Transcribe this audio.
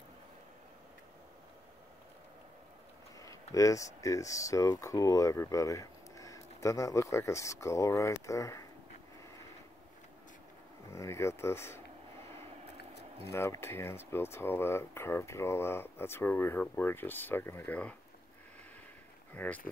This is so cool, everybody. Doesn't that look like a skull right there? And then you got this. Nabateans built all that, carved it all out. That's where we were just a second ago. There's the